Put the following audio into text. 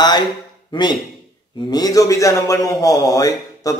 I, મી. મી જો બીજા નંબરનું હોય તો.